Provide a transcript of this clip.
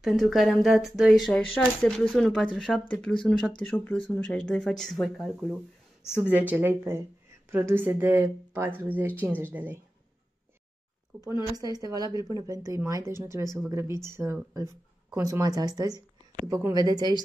Pentru care am dat 2,66 plus 1,47 plus 1,78 plus 1,62, faceți voi calculul, sub 10 lei pe produse de 40-50 de lei. Cuponul ăsta este valabil până pe 1 mai, deci nu trebuie să vă grăbiți să îl consumați astăzi. După cum vedeți aici,